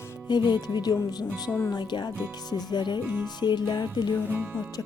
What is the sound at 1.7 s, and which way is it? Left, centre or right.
Speech, left.